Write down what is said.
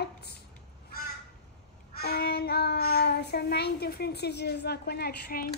And so main differences is like when I trained.